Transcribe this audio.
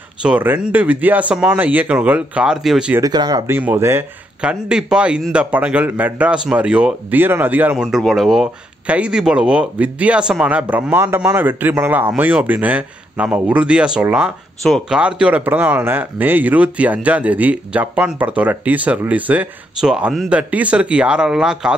So ரெண்டு வித்தியாசமான இயக்குநர்கள் கார்த்தியை வச்சு எடுக்கிறாங்க அப்படிங்கும் போது கண்டிப்பாக இந்த படங்கள் மெட்ராஸ் மாதிரியோ தீரன் அதிகாரம் ஒன்று போலவோ கைதி போலவோ வித்தியாசமான பிரம்மாண்டமான வெற்றி படங்களாக அமையும் அப்படின்னு நம்ம உறுதியாக சொல்லலாம். ஸோ கார்த்தியோட பிறந்தநாளான மே 25ஆம் தேதி ஜப்பான் படத்தோட teaser release. So அந்த டீசருக்கு யாரெல்லாம்